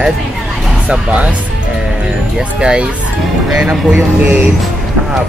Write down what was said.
Sa bus. And yes guys, ayan na po yung gate. Ang